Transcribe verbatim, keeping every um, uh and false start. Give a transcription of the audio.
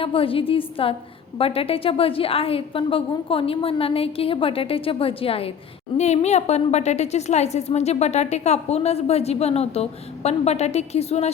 भजी दिसतात. बटाट्याच्या भजी आहेत, पण बघून कोणी म्हणणार नाही की हे बटाट्याच्या भजी आहेत. नेहमी आपण बटाट्याचे स्लायसेस म्हणजे बटाटे कापूनच भजी बनवतो, पण बटाटे खिसून.